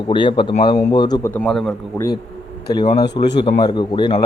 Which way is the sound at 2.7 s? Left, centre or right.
Centre.